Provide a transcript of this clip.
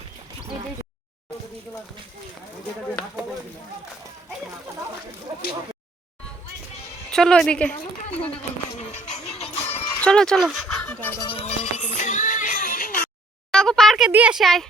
চলো ওইদিকে, চলো চলো, কাকু পার্কে দিয়ে আসি, আয়।